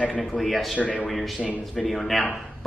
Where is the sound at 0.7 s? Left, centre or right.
Left.